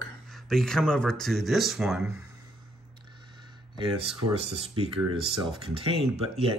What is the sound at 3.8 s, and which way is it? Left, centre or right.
Speech, centre.